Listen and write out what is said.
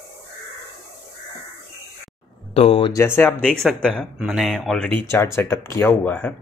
तो जैसे आप देख सकते हैं, मैंने already chart setup किया हुआ है।